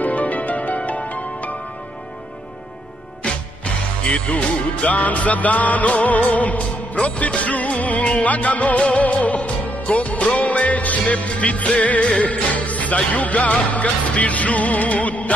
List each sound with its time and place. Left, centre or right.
0.0 s music: left
3.3 s music: left